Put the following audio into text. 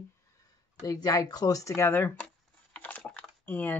They died close together. And